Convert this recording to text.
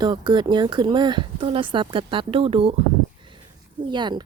ดอกเกิดหยังขึ้นมาโทรศัพท์ก็ตัดดูดู ย่าน